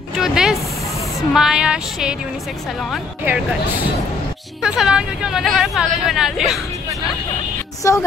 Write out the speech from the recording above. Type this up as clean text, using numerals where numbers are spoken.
To this Maya Shade Unisex Salon haircut. तो salon क्योंकि उन्होंने हमारा पागल बना दिया। So.